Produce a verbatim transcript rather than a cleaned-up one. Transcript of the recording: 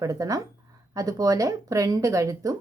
പെടുത്തണം. അതുപോലെ ഫ്രണ്ട് കഴുത്തും.